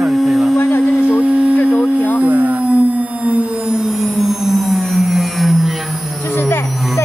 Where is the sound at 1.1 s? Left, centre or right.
Right.